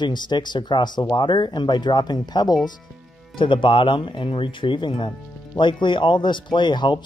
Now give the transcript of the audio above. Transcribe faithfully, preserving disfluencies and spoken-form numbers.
Sticks across the water and by dropping pebbles to the bottom and retrieving them. Likely all this play helps.